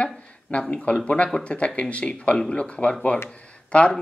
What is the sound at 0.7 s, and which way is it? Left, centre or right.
Speech, left.